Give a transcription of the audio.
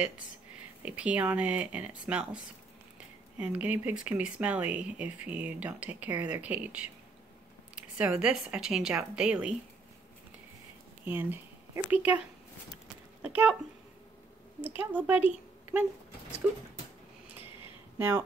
They pee on it and it smells. And guinea pigs can be smelly if you don't take care of their cage. So this I change out daily. And here, Peeka, look out. Look out, little buddy. Come on, scoot. Now,